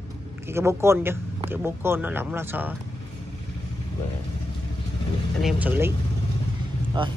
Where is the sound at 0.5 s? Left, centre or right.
Centre.